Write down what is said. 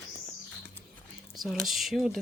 Зараз ще один.